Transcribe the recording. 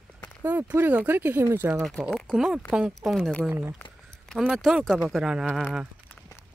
그 부리가 그렇게 힘이 좋아갖고 구멍을 퐁퐁 내고 있노. 엄마 더울까봐 그러나.